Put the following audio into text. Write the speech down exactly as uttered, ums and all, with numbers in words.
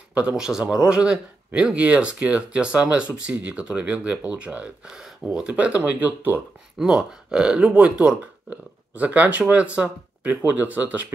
Потому что заморожены венгерские, те самые субсидии, которые Венгрия получает. Вот, и поэтому идет торг. Но э, любой торг заканчивается, приходится, это.